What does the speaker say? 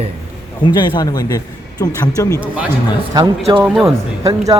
공장에서 하는 건데 좀 장점이 있나요? 장점은 현장.